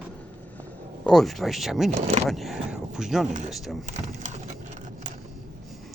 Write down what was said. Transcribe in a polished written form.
O, już 20 minut, panie. Opóźniony jestem.